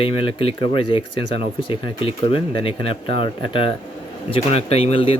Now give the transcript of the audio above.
ইমেলে ক্লিক করার পর এই যে exchange and office, এখানে ক্লিক করবেন। দেন এখানে আপনার একটা যে কোনো একটা ইমেল দিয়ে।